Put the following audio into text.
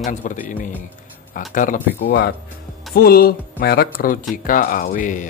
Seperti ini agar lebih kuat. Full merek Rucika AW.